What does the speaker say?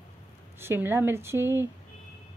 शिमला मिरची.